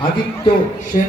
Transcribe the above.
Aditya Sen.